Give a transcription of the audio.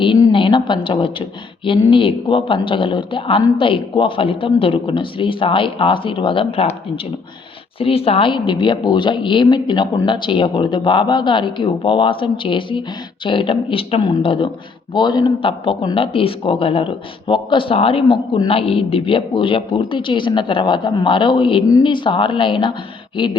ఎన్నైనా పంచవచ్చు. ఎన్ని ఎక్కువ పంచగలిగితే అంత ఎక్కువ ఫలితం దొరుకును. శ్రీ సాయి ఆశీర్వాదం ప్రాప్తించును. శ్రీ సాయి దివ్య పూజ ఏమి తినకుండా చేయకూడదు. బాబా గారికి ఉపవాసం చేసి చేయటం ఇష్టం ఉండదు. భోజనం తప్పకుండా తీసుకోగలరు. ఒక్కసారి మొక్కున్న ఈ దివ్య పూజ పూర్తి చేసిన తర్వాత మరో ఎన్నిసార్లైనా ఈ.